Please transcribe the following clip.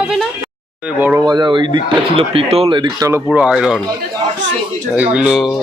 হবে না। বড় বাজার ওই দিকটা ছিল পিতল, এদিকটা হলো পুরো আয়রন। এগুলো।